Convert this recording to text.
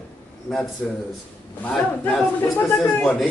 Mi-ați spus cã s-zburãshti.